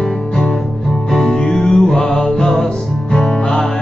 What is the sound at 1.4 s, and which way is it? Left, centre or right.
Music, centre.